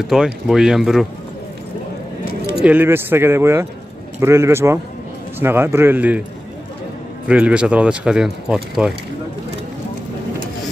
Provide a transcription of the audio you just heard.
Toy bo'yi ham 1.55 chiqsa kerak bo'yi. 1.55 bormi? Shunaqa 1.50 1.55 atrofida chiqadigan ot toy.